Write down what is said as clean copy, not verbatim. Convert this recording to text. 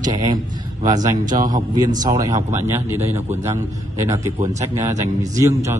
Trẻ em và dành cho học viên sau đại học các bạn nhé. Thì đây là cuốn răng, đây là cái cuốn sách dành riêng cho.